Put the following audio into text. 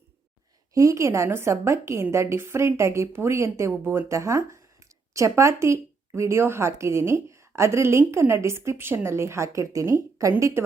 ಹೀಗೆ ನಾನು ಸಬ್ಬಕ್ಕಿಯಿಂದ ಡಿಫ್ರೆಂಟಾಗಿ ಪೂರಿಯಂತೆ ಉಬ್ಬುವಂತಹ ಚಪಾತಿ ವಿಡಿಯೋ ಹಾಕಿದ್ದೀನಿ. ಅದರ ಲಿಂಕನ್ನು ಡಿಸ್ಕ್ರಿಪ್ಷನ್ನಲ್ಲಿ ಹಾಕಿರ್ತೀನಿ, ಖಂಡಿತ.